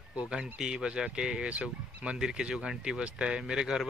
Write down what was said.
वो घंटी बजा के ये सब मंदिर के जो घंटी बजता है। मेरे घर।